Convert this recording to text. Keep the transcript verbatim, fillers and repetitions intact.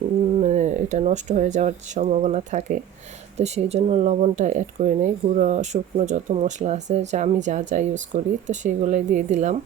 মানে এটা নষ্ট হয়ে যাওয়ার সম্ভাবনা থাকে। তো সেই জন্য লবণটা অ্যাড করে নেই। গুঁড়ো শুকনো যত মশলা আছে, যা আমি যা যা ইউজ করি, তো সেগুলোই দিয়ে দিলাম।